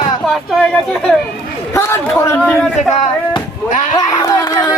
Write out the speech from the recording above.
কষ্ট হয়ে গেছে। ঘোড়ার ডিম।